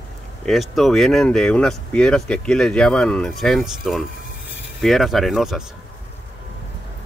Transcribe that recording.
Esto vienen de unas piedras que aquí les llaman sandstone, piedras arenosas.